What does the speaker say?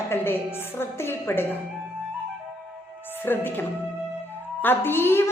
ശ്രദ്ധയിൽപ്പെടുക. ശ്രദ്ധിക്കണം. അതീവ.